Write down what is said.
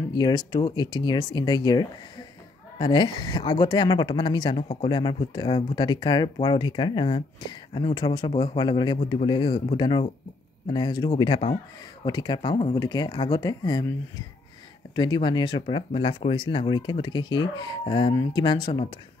Years to 18 years in the year? মানে আগতে আমাৰ, বৰ্তমান আমি জানো সকলোৱে আমাৰ ভোটাধিকাৰ পোৱাৰ অধিকাৰ, আমি 18 বছৰ বয়স হোৱাৰ লগে লগে ভোট দিবলৈ, ভোটদানৰ মানে যিটো সুবিধা পাওঁ, অধিকাৰ পাওঁ। গতিকে আগতে 21 ইয়াৰ্ছৰ পৰা লাভ কৰিছিল নাগৰিকে। গতিকে সেই কিমান চনত?